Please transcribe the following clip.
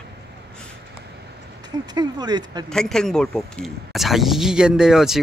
탱탱볼의 다리. 탱탱볼 뽑기. 자, 이 기계인데요. 지금.